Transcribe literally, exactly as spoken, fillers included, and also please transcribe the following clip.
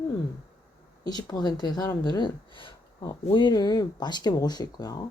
음, 이십 퍼센트의 사람들은 어, 오이를 맛있게 먹을 수 있고요.